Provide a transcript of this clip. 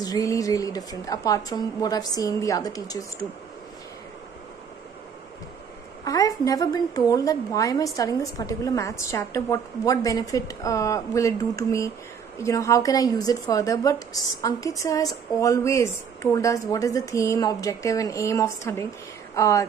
Really, really different apart from what I've seen the other teachers do. I've never been told that why am I studying this particular maths chapter, what benefit will it do to me, you know, how can I use it further. But Ankit sir has always told us what is the theme, objective and aim of studying.